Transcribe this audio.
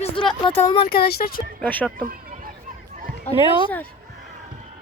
Biz duraklatalım arkadaşlar. Başlattım. Ne o? Arkadaşlar.